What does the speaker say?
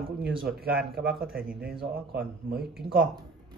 Cũng như ruột gan các bác có thể nhìn thấy rõ còn mới kính con.